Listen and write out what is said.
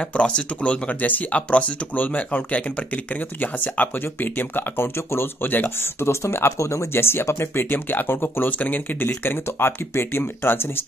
Process to close my account. जैसे ही आप process to close my account के icon पर क्लिक करेंगे तो यहाँ से आपका जो पेटीएम का अकाउंट जो क्लोज हो जाएगा। तो दोस्तों मैं आपको बताऊंगा जैसे ही आप अपने पेटीएम के अकाउंट को क्लोज करेंगे, यानी कि डिलीट करेंगे, तो आपकी पेटीएम ट्रांजैक्शन